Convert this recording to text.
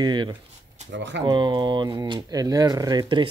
Trabajando. Con el R3.